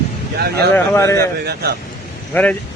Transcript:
હવે સવારે ઘરે.